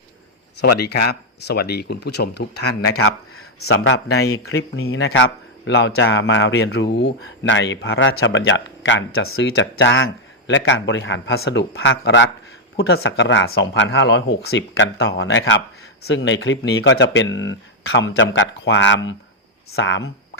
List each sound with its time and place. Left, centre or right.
0.8 s speech: left
3.3 s a man's voice: left
3.9 s speech: left
4.4 s speech: left